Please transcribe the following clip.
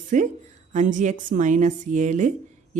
5x minus 7.